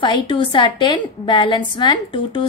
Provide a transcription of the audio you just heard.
5 2s are 10, balance 1, 2 2